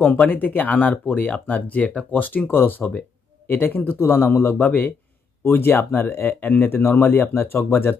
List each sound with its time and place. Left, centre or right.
0.0 s speech: left
5.5 s speech: left